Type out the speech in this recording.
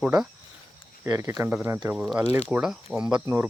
ಕೂಡ ಏರಿಕೆ ಕಂಡದ್ರೆ ಅಂತ ಹೇಳ್ಬೋದು. ಅಲ್ಲಿ ಕೂಡ 900.